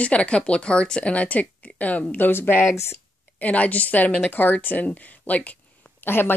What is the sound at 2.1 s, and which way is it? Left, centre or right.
Speech, left.